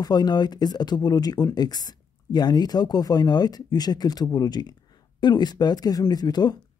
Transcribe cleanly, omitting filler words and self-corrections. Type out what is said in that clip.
Finite is a topology on X، يعني tau cofinite يشكل topology. له إثبات، كيف بنثبته؟